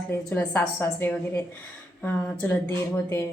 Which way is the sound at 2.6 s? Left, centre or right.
Left.